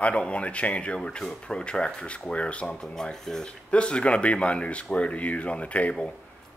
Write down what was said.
I don't want to change over to a protractor square or something like this. This is going to be my new square to use on the table.